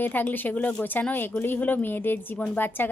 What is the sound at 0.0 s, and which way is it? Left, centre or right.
Speech, left.